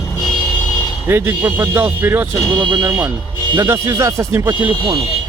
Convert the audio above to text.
Эдик бы поддал вперед, сейчас было бы нормально. Надо связаться с ним по телефону.